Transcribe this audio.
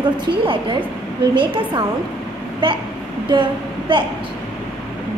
Of three letters will make a sound P, D, pet.